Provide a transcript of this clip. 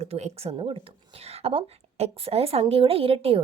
കൊടുത്തു? എക്സ് എന്ന് കൊടുത്തു. അപ്പം എക്സ്, അതായത് സംഖ്യയുടെ ഇരട്ടിയോട്.